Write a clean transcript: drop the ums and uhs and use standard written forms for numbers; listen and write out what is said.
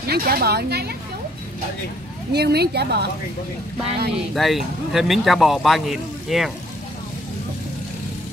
Miếng chả bò nhiêu? Nhiêu miếng chả bò? 3.000. Đây, thêm miếng chả bò 3.000 nha.